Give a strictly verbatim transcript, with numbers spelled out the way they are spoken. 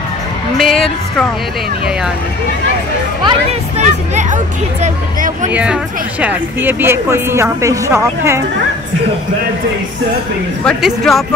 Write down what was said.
Maelstrom ये लेनी है यार। Why there's those little kids over there wanting to take ये भी एक कोई यहाँ पे शॉप है। What is drop?